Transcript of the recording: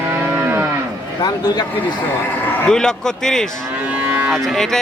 দাম 2,30,000। 2,30,000। আচ্ছা, এটা।